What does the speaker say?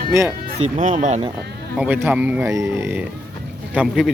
เนี่ย15 บาทเนี่ยเอาไปทำไง ทำคลิป